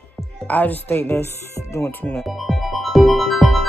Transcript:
I just think that's doing too much.